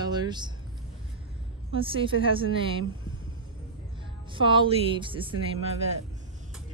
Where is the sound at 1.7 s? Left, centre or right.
Centre.